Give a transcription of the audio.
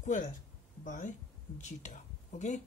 Square by zeta. Okay.